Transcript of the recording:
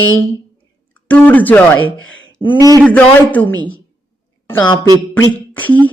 নেই। দুর্জয় নির্দয় তুমি, কাঁপে পৃথ্বী।